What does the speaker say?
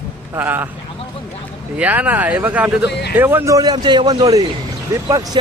हा, या ना. हे बघा आमचे A1 जोडी, आमचे A1 जोडी दीपक.